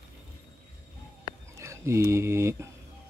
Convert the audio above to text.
Jadi.